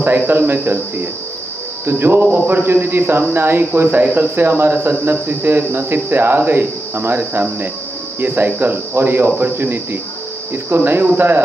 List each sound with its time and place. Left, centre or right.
0.0 s speech: right
8.2 s speech: right